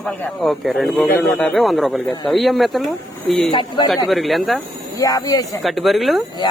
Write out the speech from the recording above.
Okay, 2 పోగులు 150, 100 రూపాయలకి ఇస్తావు. ఈ మెత్తలు ఈ కట్టి బరుగులు ఎంత? 50. కట్టి బరుగులు.